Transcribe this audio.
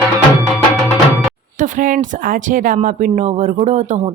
તો ફ્રેન્ડ્સ, આ છે રામાપીરનો વરઘોડો. તો હું